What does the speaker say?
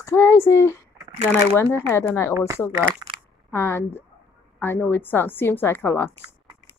Crazy. Then I went ahead and I also got, and I know it seems like a lot.